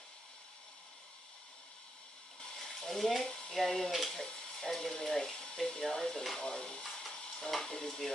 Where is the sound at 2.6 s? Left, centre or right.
Centre.